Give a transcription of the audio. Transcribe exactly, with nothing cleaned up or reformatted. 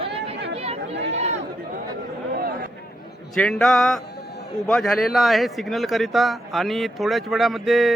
झेंडा उभा झालेला आहे सिग्नल करिता आणि थोड्याच वेळामध्ये.